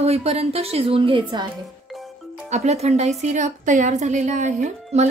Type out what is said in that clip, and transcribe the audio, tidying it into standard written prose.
होईपर्यंत शिजवून घ्यायचा आहे. आपला थंडाई सिरप तयार झालेला आहे. मला.